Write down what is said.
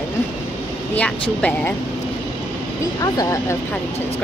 The actual bear, the other of Paddington's.